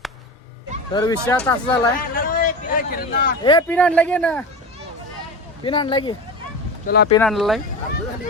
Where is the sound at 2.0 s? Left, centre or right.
Left.